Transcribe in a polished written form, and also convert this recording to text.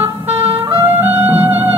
(no speech)